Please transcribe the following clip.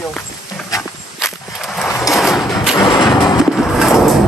Nah.